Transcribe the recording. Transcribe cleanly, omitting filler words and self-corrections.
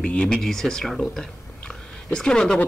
ये भी जी से स्टार्ट होता है। इसके मतलब।